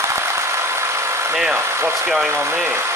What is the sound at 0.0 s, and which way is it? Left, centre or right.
Engine, right.